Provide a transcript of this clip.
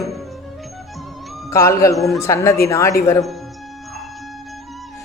கால்கள் உன் சன்னதி நாடி வரும்.